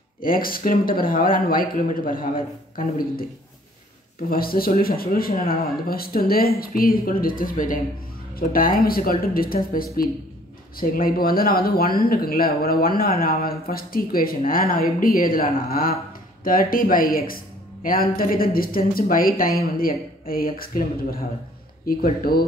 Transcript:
X kilometre per hour and y kilometre per hour கண்டுபிடிக்குது. இப்போ first solution நான் வந்து first வந்து speed equal to distance by time. So time is equal to distance by speed, சரிங்களா? இப்போ வந்து நான் வந்து ஒன் இருக்குங்களா, ஒரு ஒன்று நான் ஃபஸ்ட் ஈக்குவேஷனை நான் எப்படி எழுதலான்னா 30 பை எக்ஸ், ஏன்னா வந்து 30 தான் distance by time வந்து x kilometre per hour equal to.